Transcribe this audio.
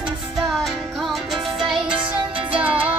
Starting conversations.